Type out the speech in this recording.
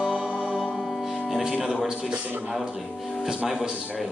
And if you know the words, please sing loudly, because my voice is very